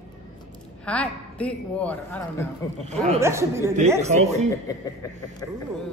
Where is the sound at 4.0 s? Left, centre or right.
Centre.